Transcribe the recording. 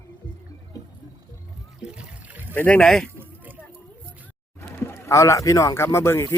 เป็นยังไง เอาละพี่น้องครับมาเบิ่งอีกที